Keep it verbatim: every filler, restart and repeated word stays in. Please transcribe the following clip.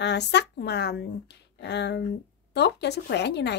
À, sắt mà à, tốt cho sức khỏe như này.